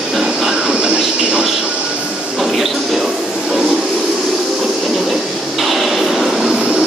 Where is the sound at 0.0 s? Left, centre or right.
Centre.